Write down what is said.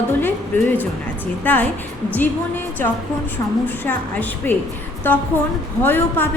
বদলের প্রয়োজন আছে। তাই জীবনে যখন সমস্যা আসবে তখন ভয়ও পাবে।